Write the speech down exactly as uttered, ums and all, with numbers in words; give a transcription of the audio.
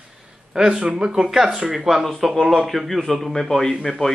Adesso col cazzo che quando sto con l'occhio chiuso tu mi puoi, mi puoi.